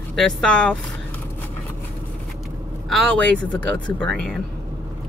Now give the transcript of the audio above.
They're soft. Always is a go-to brand.